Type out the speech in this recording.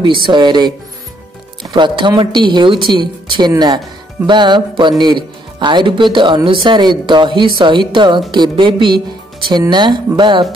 ବିଷୟରେ। ପ୍ରଥମଟି ହେଉଛି ଛେନା ବା ପନିର। ଆୟୁର୍ବେଦ ଅନୁସାରେ ଦହି ସହିତ କେବେ ବି ଛେନା ବା।